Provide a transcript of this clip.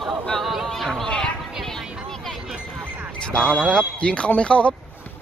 ดาวมาแล้วครับยิงเข้าไม่เข้าครับ